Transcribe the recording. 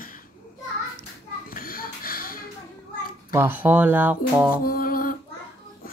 Wa khalaqa.